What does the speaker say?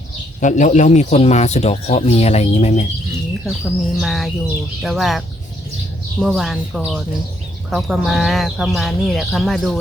แล้วมีคนมาสะเดาะเคราะห์มีอะไรอย่างนี้ไหมแม่ นี่เขาก็มีมาอยู่ แต่ว่า เมื่อวานก่อนเขาก็มาเขามานี่แหละเขามาดู